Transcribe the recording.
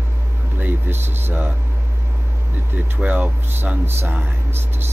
I believe this is the 12 sun signs to